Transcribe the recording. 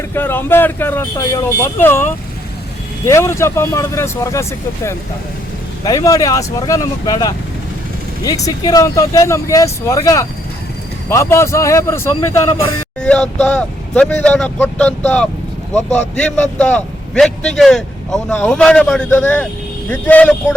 ಅಂಬೇಡ್ಕರ್ ಅಂಬೇಡ್ಕರ್ ಅಂತ ಹೇಳೋ ಬದಲು ದೇವರು ಜಪ ಮಾಡಿದ್ರೆ ಸ್ವರ್ಗ ಸಿಕ್ಕುತ್ತೆ ಅಂತ. ದಯಮಾಡಿ ಆ ಸ್ವರ್ಗ ನಮಗೆ ಬೇಡ. ಈಗ ಸಿಕ್ಕಿರೋವಂಥದ್ದೇ ನಮಗೆ ಸ್ವರ್ಗ. ಬಾಬಾ ಸಾಹೇಬರು ಸಂವಿಧಾನ ಬರೆದ ಅಂತ ಸಂವಿಧಾನ ಕೊಟ್ಟಂತ ಒಬ್ಬ ಧೀಮಂತ ವ್ಯಕ್ತಿಗೆ ಅವನು ಅವಮಾನ ಮಾಡಿದ್ದಾನೆ. ನಿಜವಾಗ್ಲೂ ಕೂಡ.